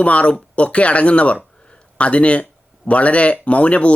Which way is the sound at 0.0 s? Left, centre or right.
Left.